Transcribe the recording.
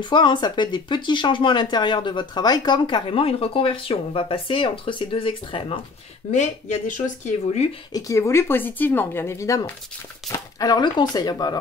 Une fois, hein, ça peut être des petits changements à l'intérieur de votre travail, comme carrément une reconversion. On va passer entre ces deux extrêmes, hein. Mais il y a des choses qui évoluent et qui évoluent positivement, bien évidemment. Alors le conseil,